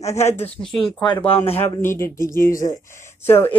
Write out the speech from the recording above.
I've had this machine quite a while and I haven't needed to use it. So